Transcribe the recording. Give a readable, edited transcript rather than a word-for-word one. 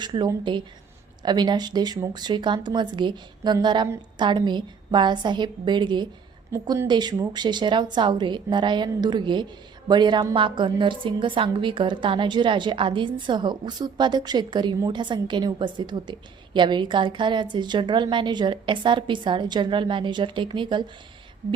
Lomte, Avinash Deshmukh, Shrikant Majage, Gangaram Tadme, Balasaheb Bedge, Mukund Deshmukh, Sheshrao Chaware, Narayan Durge, Baliram Makan, Narsing Sangvikar, Tanaji Raje आदींसह ऊस उत्पादक शेतकरी मोठ्या संख्येने उपस्थित होते. यावेळी कारखान्याचे general manager SR. Pisal, general manager technical.